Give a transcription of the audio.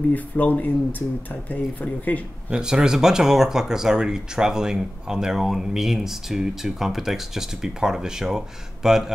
Be flown into Taipei for the occasion. So there's a bunch of overclockers already traveling on their own means to Computex just to be part of the show. But